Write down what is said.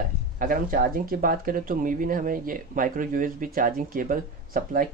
अगर हम चार्जिंग की बात करें तो मीवी ने हमें ये micro USB charging cable supply।